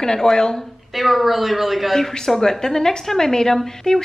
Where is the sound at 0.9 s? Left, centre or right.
Centre.